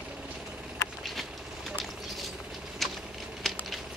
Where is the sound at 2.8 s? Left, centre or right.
Centre.